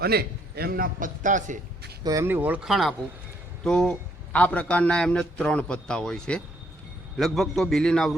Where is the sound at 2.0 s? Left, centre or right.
Right.